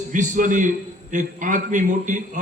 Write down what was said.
વિશ્વની એક પાંચમી મોટી.